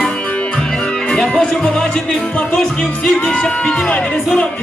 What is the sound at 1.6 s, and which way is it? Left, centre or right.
Speech, centre.